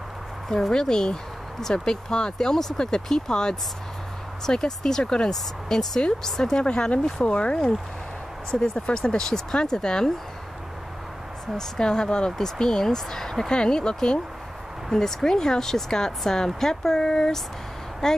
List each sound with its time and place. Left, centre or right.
0.5 s speech: centre
6.6 s speech: left
8.5 s speech: centre
11.5 s speech: centre